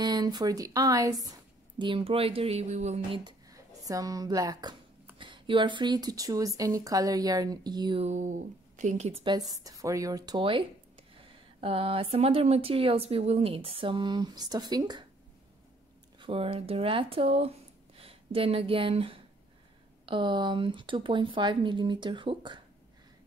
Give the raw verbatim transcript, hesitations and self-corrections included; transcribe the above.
And for the eyes, the embroidery, we will need some black. You are free to choose any color yarn you think it's best for your toy. Uh, some other materials we will need: some stuffing for the rattle, then again um, two point five millimeter hook.